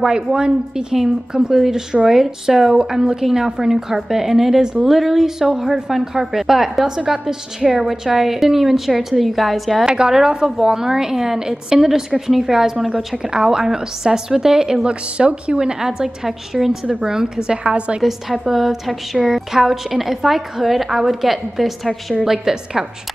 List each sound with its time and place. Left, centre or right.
0.0 s a woman's voice: centre
9.8 s a woman's voice: centre
18.0 s a woman's voice: centre